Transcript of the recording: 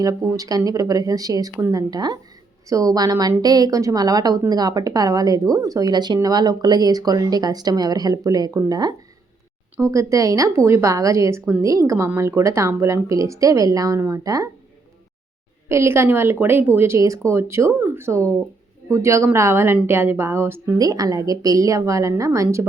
ఇలా పూజకి అన్ని ప్రిపరేషన్స్ చేసుకుందంట. సో మనం అంటే కొంచెం అలవాటు అవుతుంది కాబట్టి పర్వాలేదు. సో ఇలా చిన్నవాళ్ళు ఒక్కలే చేసుకోవాలంటే కష్టం, ఎవరి హెల్ప్ లేకుండా. ఒకతే అయినా పూజ బాగా చేసుకుంది. ఇంకా మమ్మల్ని కూడా తాంబూలానికి పిలిస్తే వెళ్ళామన్నమాట. పెళ్ళి కాని వాళ్ళు కూడా ఈ పూజ చేసుకోవచ్చు. సో ఉద్యోగం రావాలంటే అది బాగా వస్తుంది. అలాగే పెళ్ళి అవ్వాలన్నా మంచి.